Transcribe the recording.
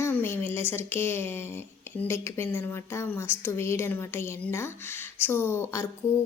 మేము వెళ్ళేసరికి ఎండెక్కిపోయింది అనమాట. మస్తు వేడి అనమాట ఎండ. సో అరకు.